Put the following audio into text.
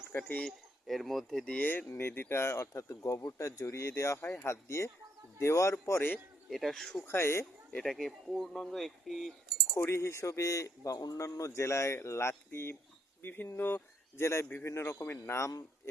কাঠি এর মধ্যে দিয়ে নেদিটা অর্থাৎ গোবরটা জড়িয়ে দেওয়া হয় হাত দিয়ে। দেওয়ার পরে এটা শুকায়ে এটাকে পূর্ণাঙ্গ একটি খড়ি হিসেবে বা অন্যান্য জেলায় লাকড়ি, বিভিন্ন জেলায় বিভিন্ন রকমের নাম।